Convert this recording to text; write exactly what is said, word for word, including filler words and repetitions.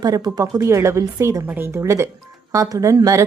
பரப்பு பகுதியளவில் சேதமடைந்துள்ளது. அத்துடன் மர.